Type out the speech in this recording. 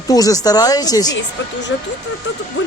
Тоже стараетесь? Здесь потуже, тут.